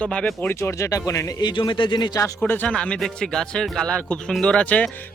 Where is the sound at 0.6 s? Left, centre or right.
Left.